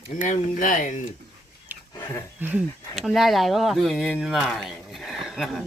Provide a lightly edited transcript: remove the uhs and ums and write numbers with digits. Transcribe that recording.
นั่นได้ ทำได้หลายบ่ ดูยินใหม่.